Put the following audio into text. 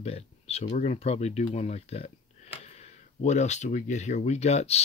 Bed. So we're going to probably do one like that. What else do we get here? We got